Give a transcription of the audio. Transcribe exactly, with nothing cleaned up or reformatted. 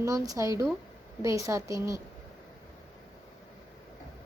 ಇನ್ನೊಂದು ಸೈಡು ಬೇಯಿಸಾತೀನಿ.